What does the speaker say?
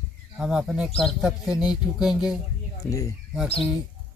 हम अपने कर्तव्य से नहीं चूकेंगे। जी। बाकी।